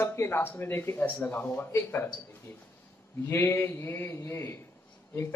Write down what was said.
सबके लास्ट में देखिए एस लगा होगा। एक तरफ से देखिए ये एक।